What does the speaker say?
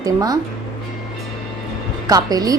તેમાં કાપેલી.